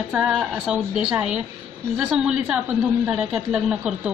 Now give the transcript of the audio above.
याचा असा उद्देश आहे. जसं मुलीचं आपण धूमधडाक्यात लग्न करतो.